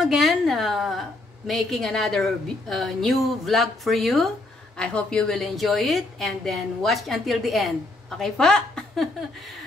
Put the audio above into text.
Again, making another new vlog for you. I hope you will enjoy it and then watch until the end. Okay pa?